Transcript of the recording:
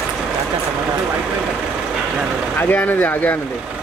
आगे आने दे, आगे आने दे।